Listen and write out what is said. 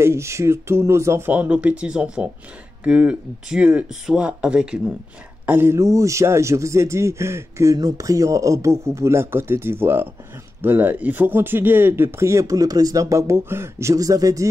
Veille sur tous nos enfants, nos petits-enfants. Que Dieu soit avec nous. Alléluia, je vous ai dit que nous prions beaucoup pour la Côte d'Ivoire. Voilà, il faut continuer de prier pour le président Gbagbo. Je vous avais dit.